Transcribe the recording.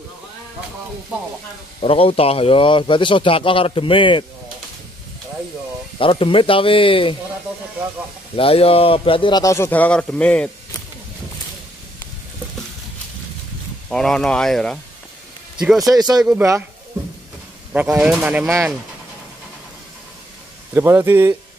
Rokok utuh ya, berarti sedekah karo demit. Lah iya. Karo demit tapi. Ora tau sedekah. Lah iya, berarti ora tau sedekah karo demit. Ono-ono ae ora. Jika sik iso iku, Mbah. Rokoke maneman. Daripada di.